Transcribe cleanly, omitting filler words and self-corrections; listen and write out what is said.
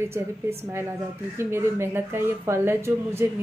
चेहरे पे स्माइल आ जाती है कि मेरे मेहनत का ये फल है जो मुझे।